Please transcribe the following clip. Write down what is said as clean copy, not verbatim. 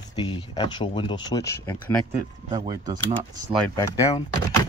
The actual window switch and connect it. That way it does not slide back down.